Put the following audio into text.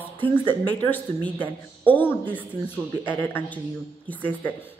things that matters to me, then all these things will be added unto you. He says that.